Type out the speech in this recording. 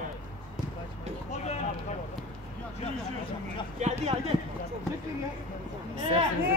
Geldi geldi. İsterseniz.